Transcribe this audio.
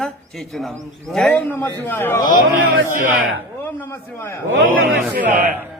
చేస్తున్నాం. ఓం నమ శివాయ. ఓం నమ శివాయ. ఓం నమ శివాయ. ఓం నమ శివాయ.